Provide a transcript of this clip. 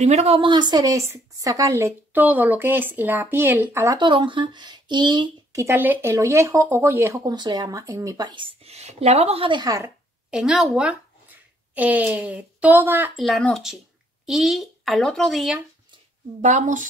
Primero que vamos a hacer es sacarle todo lo que es la piel a la toronja y quitarle el hollejo o gollejo, como se le llama en mi país. La vamos a dejar en agua toda la noche y al otro día vamos